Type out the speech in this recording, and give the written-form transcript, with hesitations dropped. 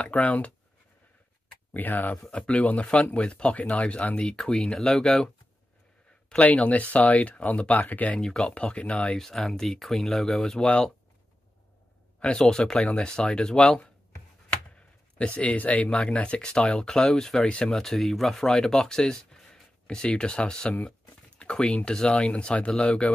Background. We have a blue on the front with Pocketknives and the Queen logo. Plain on this side. On the back again, you've got Pocketknives and the Queen logo as well. And it's also plain on this side as well. This is a magnetic style close, very similar to the Rough Rider boxes. You can see you just have some Queen design inside the logo.